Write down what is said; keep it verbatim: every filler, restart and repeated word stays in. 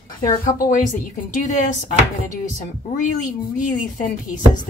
There are a couple ways that you can do this. I'm gonna do some really, really thin pieces.